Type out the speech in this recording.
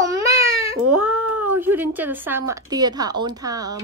ម៉ា វ៉ាវយូរិនចេះសរសើរម៉ាក់ទៀតថាអូនថា។